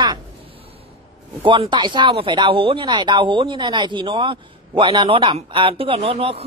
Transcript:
Còn tại sao mà phải đào hố như này? Đào hố như này này thì nó gọi là nó tức là nó.